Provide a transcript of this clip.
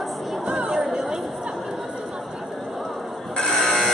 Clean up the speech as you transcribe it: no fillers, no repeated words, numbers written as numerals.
See what they were doing?